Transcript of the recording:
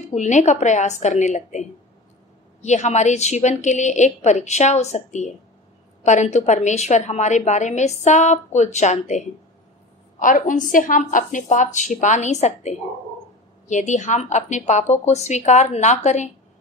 भूलने का प्रयास करने लगते हैं। ये हमारे जीवन के लिए एक परीक्षा हो सकती है, परंतु परमेश्वर हमारे बारे में सब कुछ जानते हैं और उनसे हम अपने पाप छिपा नहीं सकते हैं। यदि हम अपने पापों को स्वीकार ना करें।